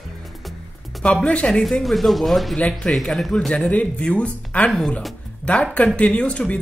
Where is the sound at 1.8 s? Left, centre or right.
Centre.